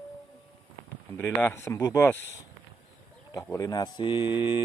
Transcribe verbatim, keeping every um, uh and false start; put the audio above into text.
Alhamdulillah sembuh bos. Udah polinasi.